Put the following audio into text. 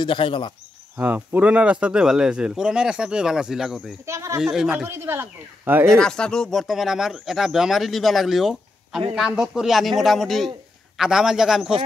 দেখাই পেলাক। হ্যাঁ, পুৰণা ৰাস্তাটোৱে ভালে আছিল। পুৰণা ৰাস্তাটোৱে ভাল আছিল আগতে। এই মাটি এই ৰাস্তাটো বৰ্তমান আমাৰ এটা বেমাৰী নিব লাগিলেও আমি কান্ধত কৰি আনি মোটামুটি আধা মাইল জেগা আমি খোজ।